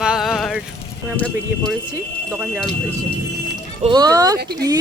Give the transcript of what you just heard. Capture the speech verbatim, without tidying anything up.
আর আমরা বেরিয়ে পড়েছি দোকান যাওয়ার উদ্দেশ্যে। ও কি।